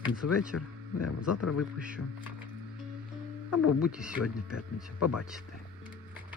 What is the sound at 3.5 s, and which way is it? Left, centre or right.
Speech, left.